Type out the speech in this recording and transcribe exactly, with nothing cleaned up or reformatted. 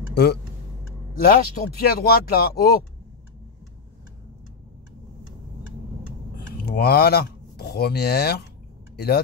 Euh, lâche ton pied à droite, là. Oh. Voilà. Première. Et là,